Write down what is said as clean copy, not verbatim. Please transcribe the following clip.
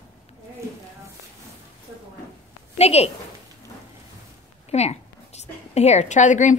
There you go. Good boy. Nikki, come here. Just here, try the green.